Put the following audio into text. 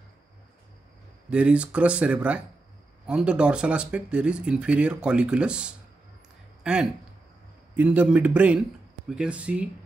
There is crus cerebri. On the dorsal aspect there is inferior colliculus, and in the midbrain we can see